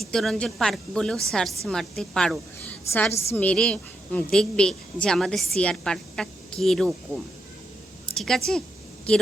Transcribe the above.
Chittaranjan park বলেও search মারতে পারো। সার্চ মেরে দেখবে যে আমাদের সিআর পার্কটা কীরকম, ঠিক আছে?